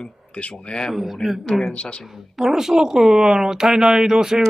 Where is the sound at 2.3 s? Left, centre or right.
Centre.